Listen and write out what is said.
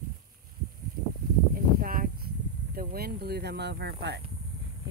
In fact, the wind blew them over, but